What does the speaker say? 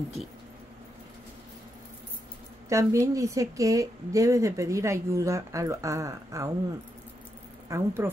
Ti. También dice que debes de pedir ayuda a un